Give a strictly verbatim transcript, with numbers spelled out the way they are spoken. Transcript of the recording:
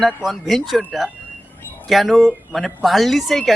কনভেনশনটা কেন, মানে পার্লিসেই কেন?